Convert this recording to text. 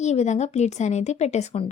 ఈ విధంగా ప్లీట్స్ అనేది పెట్టేసుకుంటాం.